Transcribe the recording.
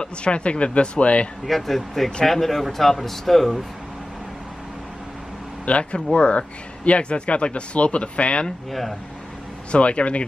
Let's try and think of it this way. You got the cabinet over top of the stove. That could work. Yeah, because that's got like the slope of the fan. Yeah. So like everything could